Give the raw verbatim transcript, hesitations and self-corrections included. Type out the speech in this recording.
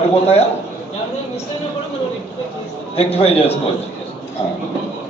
పడిపోతాయా? Rectify చేసుకోవచ్చు. ఆ.